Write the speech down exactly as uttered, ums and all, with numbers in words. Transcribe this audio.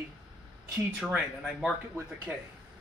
Key terrain, and I mark it with a K.